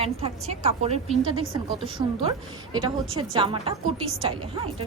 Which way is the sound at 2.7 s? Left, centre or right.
Centre.